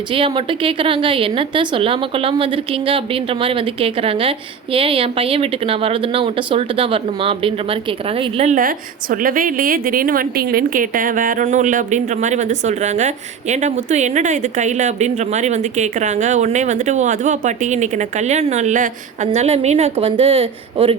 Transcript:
விஜயா மட்டும் கேட்குறாங்க, என்னத்தை சொல்லாமல் கொள்ளாமல் வந்திருக்கீங்க அப்படின்ற மாதிரி வந்து கேட்குறாங்க. ஏன் என் பையன் வீட்டுக்கு நான் வர்றதுன்னா உன்கிட்ட சொல்லிட்டு தான் வரணுமா அப்படின்ற மாதிரி கேட்குறாங்க. இல்லை இல்லை, சொல்லவே இல்லையே, திடீர்னு வந்துட்டீங்களேன்னு கேட்டேன், வேற ஒன்றும் இல்லை அப்படின்ற மாதிரி வந்து சொல்கிறாங்க. ஏன்டா முத்து என்னடா இது கையில் அப்படின்ற மாதிரி வந்து கேட்குறாங்க. உடனே வந்துட்டு ஓ அதுவா பாட்டி, இன்றைக்கி நான் கல்யாண நாளில், அதனால மீனாக்கு வந்து ஒரு